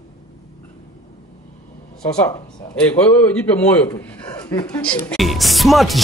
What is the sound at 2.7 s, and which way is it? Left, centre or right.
Speech, centre.